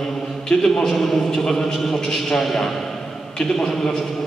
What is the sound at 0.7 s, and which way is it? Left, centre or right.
A man's voice, centre.